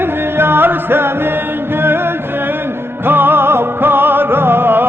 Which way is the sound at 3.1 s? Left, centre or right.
Right.